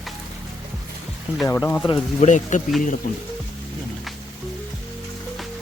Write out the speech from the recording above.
ഇല്ല, അവിടെ മാത്രമല്ല, ഇവിടെയൊക്കെ പീലി കിടപ്പുണ്ട്.